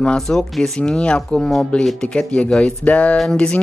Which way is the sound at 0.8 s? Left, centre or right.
Centre.